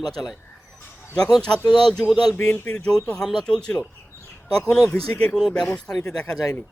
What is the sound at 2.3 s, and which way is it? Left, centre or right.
Speech, left.